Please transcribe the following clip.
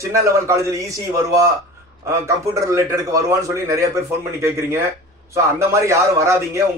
சின்ன லெவல் காலேஜில் ஈஸி வருவா, கம்ப்யூட்டர் ரிலேட்டடுக்கு வருவான்னு சொல்லி நிறைய பேர் ஃபோன் பண்ணி கேட்குறீங்க. ஸோ அந்த மாதிரி யாரும் வராதீங்க.